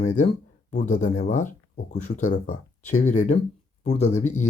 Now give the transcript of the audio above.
Burada da ne var? Oku şu tarafa çevirelim. Burada da bir